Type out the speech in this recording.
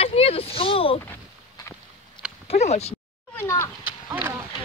That's near the school. Pretty much. We're not. I'm not.